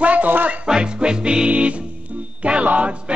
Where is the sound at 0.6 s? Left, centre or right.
Centre.